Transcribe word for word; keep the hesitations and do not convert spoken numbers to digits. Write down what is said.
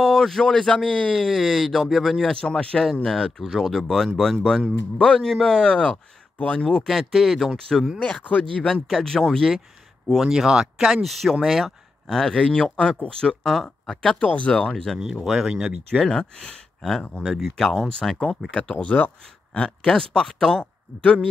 Bonjour les amis, donc bienvenue sur ma chaîne, toujours de bonne, bonne, bonne, bonne humeur pour un nouveau quinté, donc ce mercredi vingt-quatre janvier où on ira à Cagnes-sur-Mer, hein, réunion un, course un à quatorze heures, hein, les amis, horaire inhabituel, hein, hein, on a du quarante, cinquante, mais quatorze heures, hein, quinze partants, deux mille.